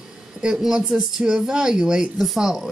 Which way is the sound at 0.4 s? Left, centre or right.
Centre.